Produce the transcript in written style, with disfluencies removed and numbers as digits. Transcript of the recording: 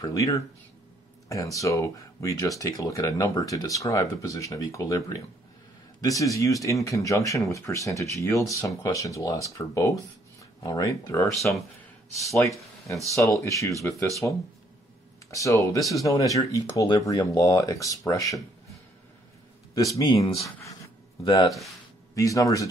Per liter. And so we just take a look at a number to describe the position of equilibrium. This is used in conjunction with percentage yields. Some questions will ask for both. All right, there are some slight and subtle issues with this one. So this is known as your equilibrium law expression. This means that these numbers that